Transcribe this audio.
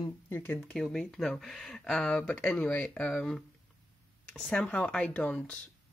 You can kill me. No. But anyway, somehow I don't.